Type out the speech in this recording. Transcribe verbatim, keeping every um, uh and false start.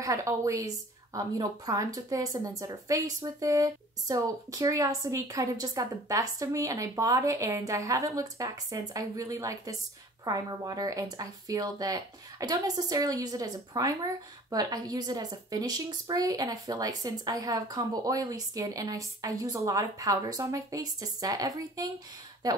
Had always, um, you know, primed with this and then set her face with it. So curiosity kind of just got the best of me and I bought it and I haven't looked back since. I really like this primer water, and I feel that I don't necessarily use it as a primer, but I use it as a finishing spray. And I feel like since I have combo oily skin and I, I use a lot of powders on my face to set everything, that